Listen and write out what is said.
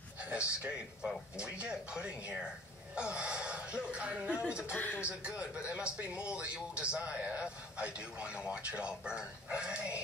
Escape, but we get pudding here. Oh, look, I know the puddings are good, but there must be more that you all desire. I do want to watch it all burn. Right.